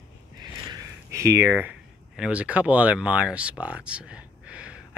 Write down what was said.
Here, and there was a couple other minor spots.